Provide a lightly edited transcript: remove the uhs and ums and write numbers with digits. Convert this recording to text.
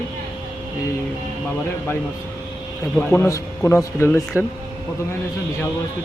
এই বাবারে বাড়ি মারছে। তারপর কোন কোন হসপিটালে এসেছিলেন? প্রথমে এনেছিলাম বিশাল হসপিটাল।